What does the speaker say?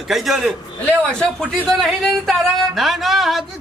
કઈ જો ને. એટલે ઓછો ફૂટી તો નહીં ને તારા? ના ના, હાજી.